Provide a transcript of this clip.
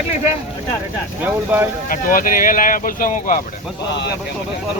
કેટલી છે? મેહુલભાઈ. આ ચૌધરી વેલા આવ્યા, 200 મૂકો આપણે. 200 રૂપિયા, 200, 200.